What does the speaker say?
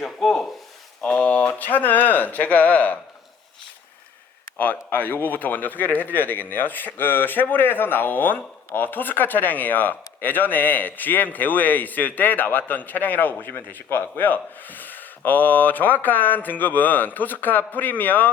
였고 차는 제가 요거부터 먼저 소개를 해드려야 되겠네요. 쉐보레에서 나온 토스카 차량이에요. 예전에 GM 대우에 있을 때 나왔던 차량이라고 보시면 되실 것 같고요. 정확한 등급은 토스카 프리미엄.